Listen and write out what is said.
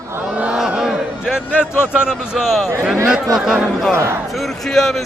Allah'ım. Cennet vatanımıza, Cennet vatanımıza, Türkiye'mize.